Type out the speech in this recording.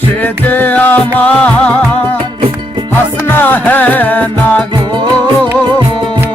সে যে আমার হাসনা হ্যাঁ না গো।